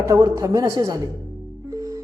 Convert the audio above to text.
घाटावर थांबेनासे झाले.